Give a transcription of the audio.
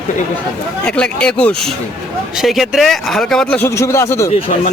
21,000। 1,21,000। সেই ক্ষেত্রে হালকা পাতলা সুযোগ সুবিধা আছে তো? জি, সম্মান।